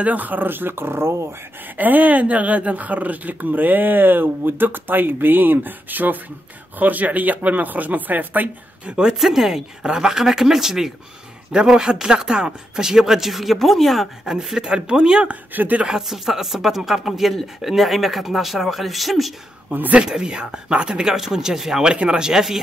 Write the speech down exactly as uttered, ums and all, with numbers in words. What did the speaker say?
نخرج لك الروح، أنا غادا نخرج لك مراودك طيبين. شوفي خرجي عليا قبل ما نخرج من صيفطي وتسناي، راه باقا ما كملتش ليك. دابا واحد اللقطة فاش هي بغات تجي فيا بونيه، أنا فلت على البونيه، شديت واحد الصباط مقمقم ديال ناعمة كتناشرها واقيلا في الشمس ونزلت عليها، ما عرفت كاع شكون جات فيها، ولكن راه جا فيها.